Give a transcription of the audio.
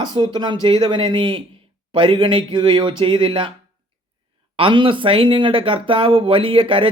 ആസൂത്രണം ചെയ്തവനെ നീ പരിഗണിക്കുകയോ ചെയ്തില്ല. അന്ന് സൈന്യങ്ങളുടെ കർത്താവ് വലിയ.